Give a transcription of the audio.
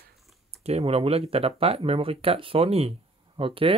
Okey, mula-mula kita dapat memory card Sony. Okey.